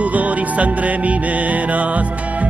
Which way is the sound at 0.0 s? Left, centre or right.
Right.